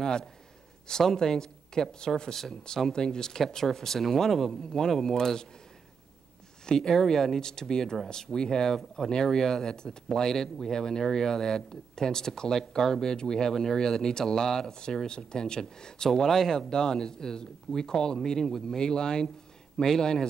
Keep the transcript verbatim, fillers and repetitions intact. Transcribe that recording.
Not, some things kept surfacing. Some things just kept surfacing. And one of them, one of them was the area needs to be addressed. We have an area that's, that's blighted. We have an area that tends to collect garbage. We have an area that needs a lot of serious attention. So what I have done is, is we call a meeting with Mayline. Mayline has